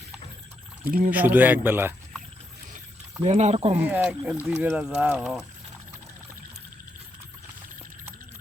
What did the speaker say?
শুধু এক বেলা? না, আর কম। এক দুই বেলা যা হোক।